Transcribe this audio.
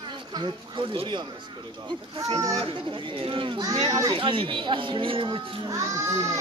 ねっとり。ドリアンです、これが。ね、味見。クリームチーズ。